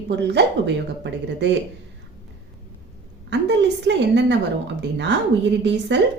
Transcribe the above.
பொருள்கள் உபயோகப்படுகிறது. அந்த லிஸ்ட்ல என்னென்ன வரும் அப்படின்னா உயிரி டீசல்,